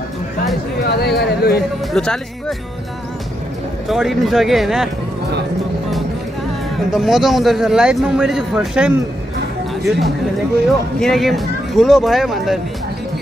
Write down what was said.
40 रुपियाँ अदै गरेँ। लु 40 रुपियाँ चढी पनि सकेँ होइन। अन्त मजा आउँदो रहेछ लाइफमा। मैले चाहिँ फर्स्ट टाइम यो खेलेको यो, किनकि ठुलो भयो भन्दा।